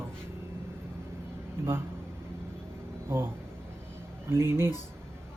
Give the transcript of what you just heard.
Diba? Oh. Ang linis.